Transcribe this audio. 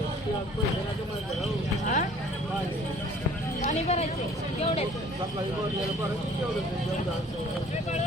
हा? पाणी भरायचे केवढ्याच? सकाळी भरलेलं भरायचं तेवढं.